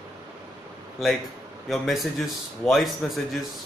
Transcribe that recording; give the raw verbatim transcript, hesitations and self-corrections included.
Like your messages, voice messages.